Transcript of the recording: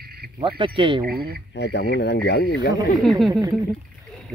Bắt cái chiều luôn. Hai chồng cái này đang giỡn như gắn.